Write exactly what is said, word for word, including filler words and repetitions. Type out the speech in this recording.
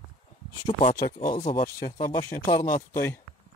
Szczupaczek, o zobaczcie, ta właśnie czarna tutaj.